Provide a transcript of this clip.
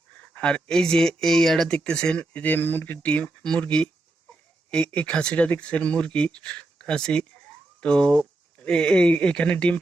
আর এই যে এই এটা দেখতেছেন, এই যে মুরগির ডিম, মুরগি, এই এই খাসিটা দেখতেছেন, মুরগি খাসি। তো এই এখানে ডিম।